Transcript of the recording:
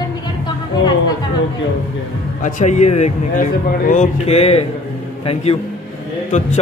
Mirror कहाँ है, रास्ता कहाँ पे है। ओके। अच्छा ये देखने के लिए, okay thank you. तो।